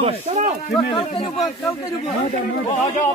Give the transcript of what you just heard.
کَلہٕ کٔرِو بنٛد، کَلہٕ کٔرِو بنٛد۔